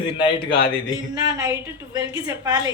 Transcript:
ఇది నైట్ కాదు ఇది. నిన్న నైట్ 12కి చెప్పాలి.